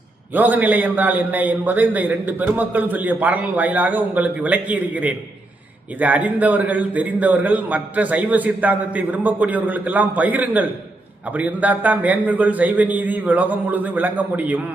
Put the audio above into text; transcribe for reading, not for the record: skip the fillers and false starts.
யோக நிலை என்றால் என்ன என்பதை இந்த இரண்டு பெருமக்களும் சொல்லிய பாடல்கள் வாயிலாக உங்களுக்கு விளக்கி இருக்கிறேன். இதை அறிந்தவர்கள், தெரிந்தவர்கள், மற்ற சைவ சித்தாந்தத்தை விரும்பக்கூடியவர்களுக்கெல்லாம் பகிருங்கள். அப்படி இருந்தால் தான் மேன்மைகள் சைவ நீதி உலகம் முழுதும் விளங்க முடியும்.